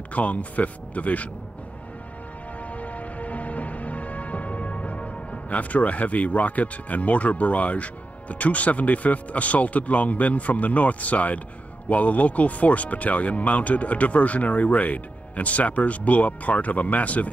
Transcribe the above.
Cong 5th Division. After a heavy rocket and mortar barrage, the 275th assaulted Long Binh from the north side, while the local force battalion mounted a diversionary raid, and sappers blew up part of a massive